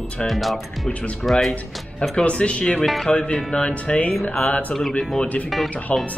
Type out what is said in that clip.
Turned up, which was great. Of course, this year with COVID-19, it's a little bit more difficult to hold.